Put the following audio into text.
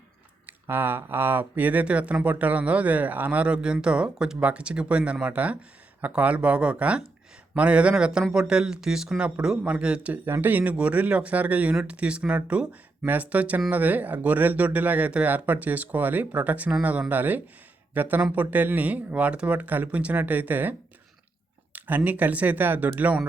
ఏదైతే విత్తనం పొట్టేలు ఉందో అది అనారోగ్యంతో కొంచెం బక్క చిక్కిపోయిందనమాట. ఆ కాలు బాగోక. మనం ఏదైనా విత్తనం పొట్టేలు తీసుకున్నప్పుడు మనకి అంటే ఇన్ని గొర్రెలు ఒకసారిగా యూనిట్ తీసుకున్నట్టు మెస్తో చిన్నది ఆ గొర్రెల దొడ్డిలాగా అయితే ఏర్పాటు చేసుకోవాలి. ప్రొటెక్షన్ అనేది ఉండాలి. విత్తనం పొట్టేల్ని వాటితో పాటు కలిపించినట్టయితే అన్నీ కలిసి అయితే ఆ దొడ్డిలో ఉండడం.